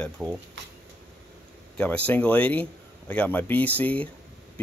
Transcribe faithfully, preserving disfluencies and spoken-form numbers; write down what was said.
Deadpool. Got my single eighty. I got my B C.